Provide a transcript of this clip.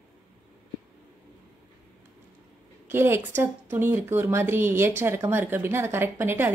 கீழே எக்ஸ்ட்ரா துணி இருக்குது, ஒரு மாதிரி ஏற்ற இறக்கமாக இருக்குது அப்படின்னா அதை கரெக்ட் பண்ணிவிட்டு.